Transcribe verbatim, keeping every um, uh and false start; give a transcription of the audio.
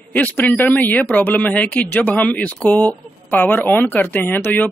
इस प्रिंटर में ये प्रॉब्लम है कि जब हम इसको पावर ऑन करते हैं तो ये।